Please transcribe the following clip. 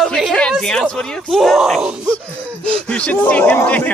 He can't dance. What do you expect? You should see him dance.